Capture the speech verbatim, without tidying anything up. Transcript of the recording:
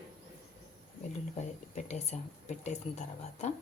వెల్లుల్లిపాయ పెట్టేసాం. పెట్టేసిన తర్వాత.